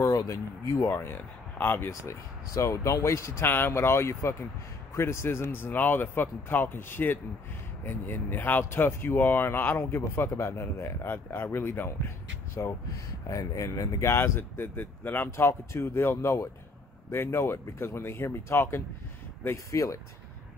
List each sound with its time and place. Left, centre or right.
0.0 s speech: left
0.8 s speech: left
1.9 s speech: left
12.5 s speech: left